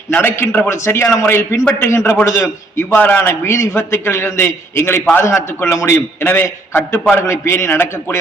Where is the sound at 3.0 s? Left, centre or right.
Left.